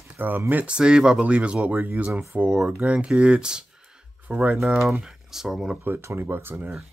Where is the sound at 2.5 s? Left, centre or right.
Centre.